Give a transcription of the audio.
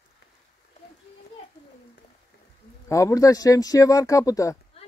Ha burada şemsiye var kapıda.